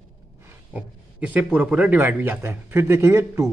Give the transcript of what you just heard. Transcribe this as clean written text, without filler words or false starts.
इससे पूरा पूरा डिवाइड भी जाता है। फिर देखेंगे 2।